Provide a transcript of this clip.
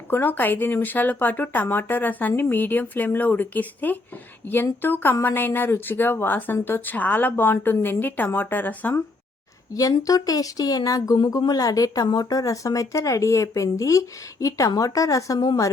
ఒక 5 నిమిషాల పాటు టమాటో రసాన్ని మీడియం ఫ్లేమ్లో ఉడికిస్తే ఎంతో కమ్మనైన రుచిగా వాసనతో చాలా బాగుంటుందండి టమాటో రసం. ఎంతో టేస్టీ అయిన గుమగుమలాడే టమాటో రసం అయితే రెడీ అయిపోయింది. ఈ టమాటో రసము.